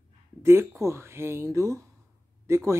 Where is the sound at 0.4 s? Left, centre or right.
Right.